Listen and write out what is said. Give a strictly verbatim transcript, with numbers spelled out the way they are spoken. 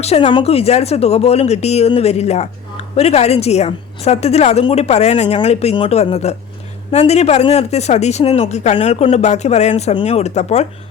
പക്ഷെ നമുക്ക് വിചാരിച്ച തുക പോലും കിട്ടിയെന്ന് വരില്ല. ഒരു കാര്യം ചെയ്യാം. സത്യത്തിൽ അതും കൂടി പറയാനാണ് ഞങ്ങളിപ്പോൾ ഇങ്ങോട്ട് വന്നത്. നന്ദിനി പറഞ്ഞു നിർത്തി സതീശനെ നോക്കി കണ്ണുകൾ കൊണ്ട് ബാക്കി പറയാൻ സംജ്ഞ കൊടുത്തപ്പോൾ.